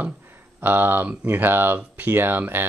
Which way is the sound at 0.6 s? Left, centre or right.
Right.